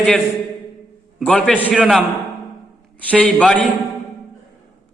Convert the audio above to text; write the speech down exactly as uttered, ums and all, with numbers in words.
গল্পের শিরোনাম সেই বাড়ি।